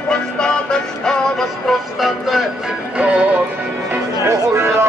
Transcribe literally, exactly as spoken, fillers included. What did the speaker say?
Προστάτευστά μας προστατεύτων. Όλα.